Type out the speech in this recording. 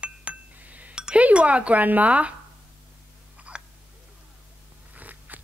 Here you are, Grandma.